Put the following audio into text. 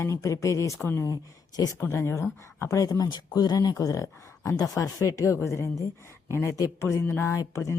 అని ప్రిపేర్ చేసుకుంటాను చూడు, అప్పుడైతే మంచి కుదరనే కుదరదు, అంత పర్ఫెక్ట్గా కుదిరింది. నేనైతే ఎప్పుడు తిందునా ఎప్పుడు.